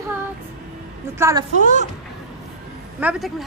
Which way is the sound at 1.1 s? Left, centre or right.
Centre.